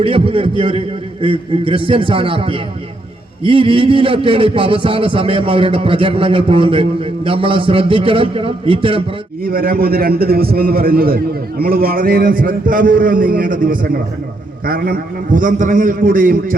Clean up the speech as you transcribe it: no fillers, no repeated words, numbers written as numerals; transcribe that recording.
UDF നിർത്തിയ ഒരു Christian സ്ഥാനാർത്ഥിയെ. ഈ രീതിയിലൊക്കെയാണ് ഇപ്പൊ അവസാന സമയം അവരുടെ പ്രചരണങ്ങൾ പോകുന്നത്. നമ്മളെ ശ്രദ്ധിക്കണം. ഇത്തരം ഇനി വരാൻ പോകുന്ന 2 ദിവസം എന്ന് പറയുന്നത് നമ്മൾ വളരെയേറെ ശ്രദ്ധാപൂർവം നീങ്ങേണ്ട ദിവസങ്ങളാണ്. കാരണം കുതന്ത്രങ്ങളിൽ കൂടെയും.